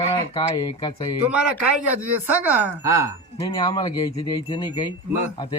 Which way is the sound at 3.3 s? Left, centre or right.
Centre.